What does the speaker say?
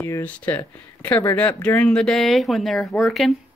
Use to cover it up during the day when they're working.